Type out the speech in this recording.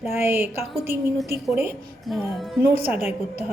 প্রায় কাকুতি মিনতি করে নোটস আদায় করতে হয়।